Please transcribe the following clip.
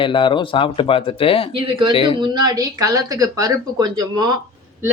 எல்லாரும் சாப்பிட்டு பார்த்துட்டு. இதுக்கு வந்து முன்னாடி களத்துக்கு பருப்பு கொஞ்சமோ.